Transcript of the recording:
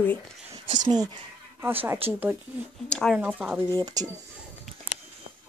Just me. I'll try to, but I don't know if I'll be able to.